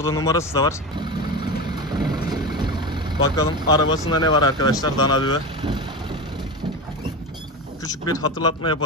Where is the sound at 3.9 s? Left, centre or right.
Left.